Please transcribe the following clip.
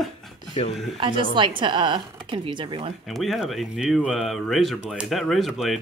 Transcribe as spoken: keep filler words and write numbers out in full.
I just like to uh, confuse everyone. And we have a new uh, razor blade. That razor blade.